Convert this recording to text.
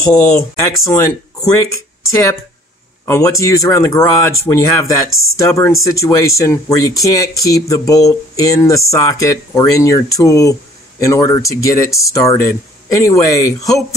Hole. Excellent quick tip on what to use around the garage when you have that stubborn situation where you can't keep the bolt in the socket or in your tool in order to get it started. Anyway, hope